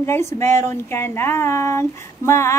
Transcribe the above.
Guys, meron ka ng